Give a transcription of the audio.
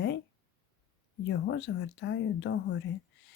Його завертаю догори.